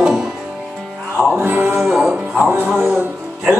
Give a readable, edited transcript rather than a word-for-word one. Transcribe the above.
Call him up, call him up, tell